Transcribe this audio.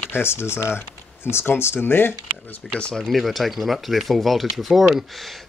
Capacitors are ensconced in there. That was because I've never taken them up to their full voltage before, and